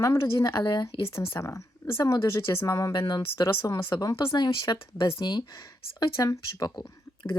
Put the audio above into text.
Mam rodzinę, ale jestem sama. Za młode życie z mamą, będąc dorosłą osobą, poznaję świat bez niej, z ojcem przy boku. Gdy